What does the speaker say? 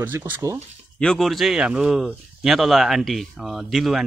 चाहिँ कसको हो? यो गोरु चाहिँ हाम्रो यहाँ तल आन्टी दिलु।